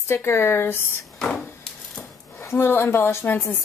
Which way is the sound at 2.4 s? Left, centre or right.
Left.